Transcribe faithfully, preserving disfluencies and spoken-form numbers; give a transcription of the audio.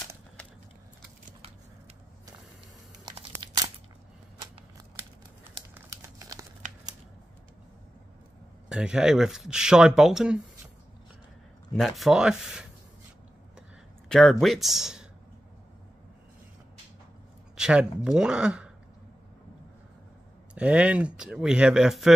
Okay, we have Shai Bolton, Nat Fyfe, Jared Witts, Chad Warner, and we have our first.